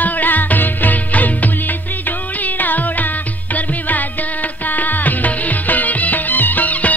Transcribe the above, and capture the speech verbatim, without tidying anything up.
راوړه، ای ښکلې سرې جوړې راوړه، زر مې واده کا.